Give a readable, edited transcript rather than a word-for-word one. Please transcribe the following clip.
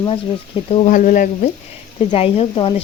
মাছ বেশ খেতেও ভালো লাগবে। তো যাই হোক, তোমাদের।